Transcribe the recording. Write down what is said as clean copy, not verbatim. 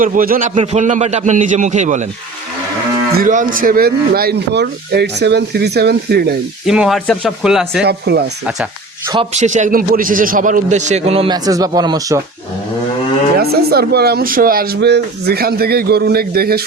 প্রয়োজন। আপনার ফোন নাম্বারটা আপনার নিজে মুখেই বলেন। 01794873739। ইমো হোয়াটসঅ্যাপ সব খোলা আছে? সব খোলা আছে। আচ্ছা, সব শেষে একদম পরিশেষে সবার উদ্দেশ্যে কোনো মেসেজ বা পরামর্শ? মেসেজ তারপর পরামর্শ আসবে যেখান থেকেই গরু নেক দেখে।